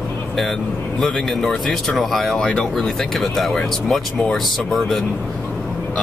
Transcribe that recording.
And living in northeastern Ohio, I don't really think of it that way. It's much more suburban.